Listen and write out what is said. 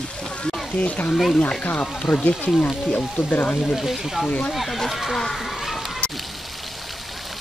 Ty, tam je nějaká pro děti nějaký autodráhy, nebo co to je.